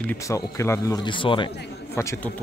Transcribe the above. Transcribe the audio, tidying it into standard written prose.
Lipsa ochelarilor de soare face totul.